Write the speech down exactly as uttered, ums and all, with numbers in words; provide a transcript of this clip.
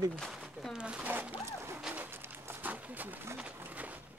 Demasiado.